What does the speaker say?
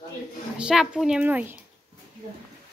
Așa punem noi.